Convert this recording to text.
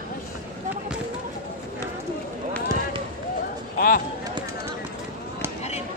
Ah.